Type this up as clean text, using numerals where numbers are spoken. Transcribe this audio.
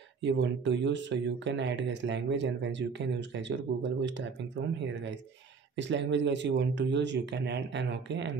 You want to use, so you can add guys language, and friends you can use guys your Google Voice typing from here guys. Which language guys you want to use, you can add and okay. And